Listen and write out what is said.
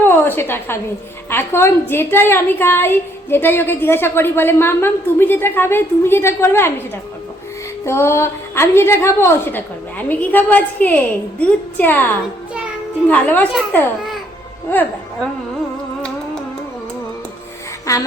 ও সেটা খাবে। এখন যেটাই আমি খাই, যেটাই ওকে জিজ্ঞাসা করি, বলে মাম মাম তুমি যেটা খাবে, তুমি যেটা করবে, আমি সেটা করবো। তো আমি যেটা খাবো ও সেটা করবে। আমি কি খাবো আজকে? দুধ চা। তুমি ভালোবাসো তো? ও বাবা।